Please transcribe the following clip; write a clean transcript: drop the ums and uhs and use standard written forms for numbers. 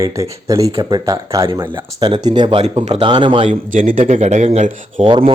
തെളിയിക്കപ്പെട്ട കാര്യമല്ല. സ്തനത്തിൻ്റെ വലിപ്പം പ്രധാനമായും ജനിതക ഘടകങ്ങൾ, ഹോർമോൺ.